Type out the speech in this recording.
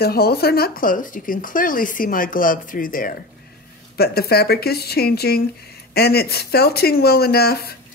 The holes are not closed. You can clearly see my glove through there. But the fabric is changing and it's felting well enough.